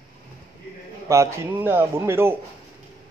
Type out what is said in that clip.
Và 40 độ.